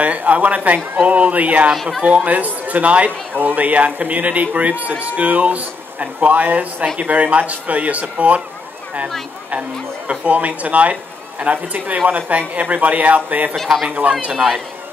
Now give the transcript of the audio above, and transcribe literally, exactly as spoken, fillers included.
I want to thank all the um, performers tonight, all the um, community groups and schools and choirs. Thank you very much for your support and, and performing tonight. And I particularly want to thank everybody out there for coming along tonight.